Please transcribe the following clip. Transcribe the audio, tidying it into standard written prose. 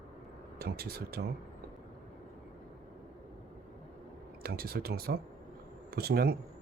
장치 설정에서 보시면.